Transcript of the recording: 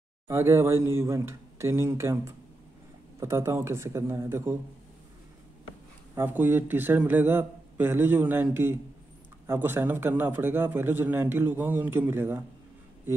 आ गया भाई new event training camp, बताता हूँ कैसे करना है। देखो आपको ये टी शर्ट मिलेगा, पहले जो 90 आपको साइन अप करना पड़ेगा, पहले जो 90 लोग होंगे उनके मिलेगा। ये।